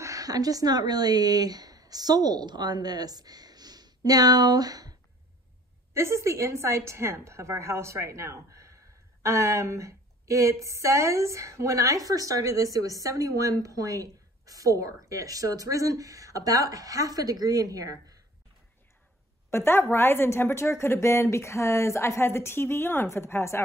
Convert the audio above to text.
I'm just not really sold on this. Now, this is the inside temp of our house right now. It says when I first started this, it was 71.4-ish. So it's risen about half a degree in here. But that rise in temperature could have been because I've had the TV on for the past hour.